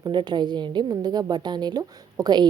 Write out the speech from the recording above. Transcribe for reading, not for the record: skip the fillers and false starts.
Try చేయండి. ముందుగా బఠానీలు ఒక